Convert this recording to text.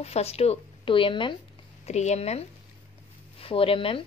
First 2 mm, 3 mm, 4 mm.